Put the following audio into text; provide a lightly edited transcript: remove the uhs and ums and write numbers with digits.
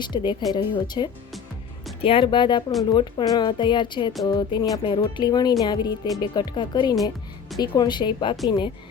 દેખાઈ રહ્યો છે. ત્યારબાદ આપણો લોટ પણ તૈયાર છે, તો તેની આપણે રોટલી વણીને આવી રીતે બે કટકા કરીને ત્રિકોણ શેપ આપીને.